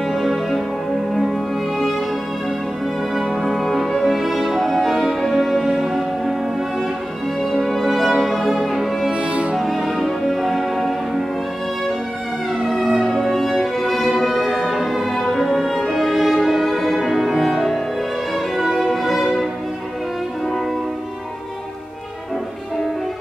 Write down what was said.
(no speech)